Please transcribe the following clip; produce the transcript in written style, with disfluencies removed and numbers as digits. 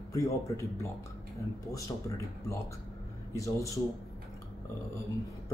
Pre-operative block and post-operative block is also.